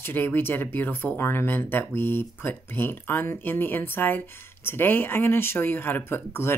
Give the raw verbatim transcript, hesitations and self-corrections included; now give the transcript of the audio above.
Yesterday we did a beautiful ornament that we put paint on in the inside. Today I'm gonna show you how to put glitter.